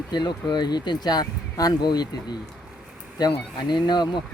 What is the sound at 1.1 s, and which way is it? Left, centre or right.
Speech, left.